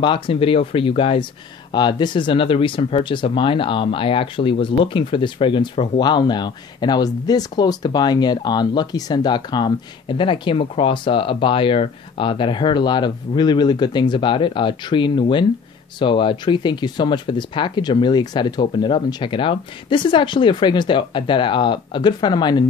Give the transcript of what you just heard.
Unboxing video for you guys. This is another recent purchase of mine. I actually was looking for this fragrance for a while now, and I was this close to buying it on LuckyScent.com, and then I came across a buyer that I heard a lot of really, really good things about it, Tri Nguyen. So Tree, thank you so much for this package. I'm really excited to open it up and check it out. This is actually a fragrance that a good friend of mine in